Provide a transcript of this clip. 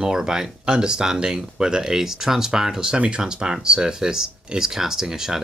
More about understanding whether a transparent or semi-transparent surface is casting a shadow.